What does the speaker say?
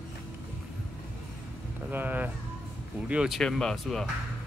大概5、6千吧，是吧？